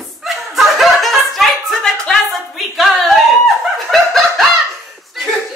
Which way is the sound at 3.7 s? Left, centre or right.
Centre.